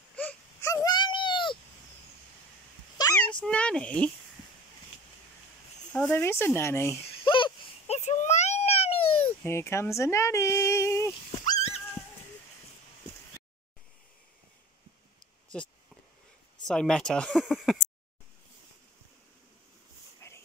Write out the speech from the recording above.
Nanny! Where's Nanny? Oh, there is a nanny. It's my nanny! Here comes a nanny! Just so meta.